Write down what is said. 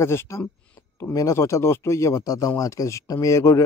का सिस्टम। तो मैंने सोचा दोस्तों ये बताता हूँ आज का सिस्टम। ये।